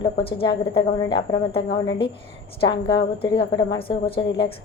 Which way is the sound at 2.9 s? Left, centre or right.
Left.